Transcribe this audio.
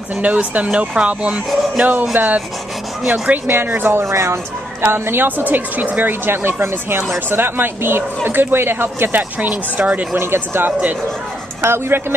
And knows them, no problem. No, great manners all around. And he also takes treats very gently from his handler, so that might be a good way to help get that training started when he gets adopted. We recommend